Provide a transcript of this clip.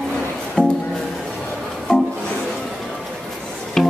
(no speech)